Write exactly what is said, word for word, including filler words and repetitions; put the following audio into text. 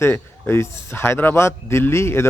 এই হায়দ্রাবাদ, দিল্লি এদের।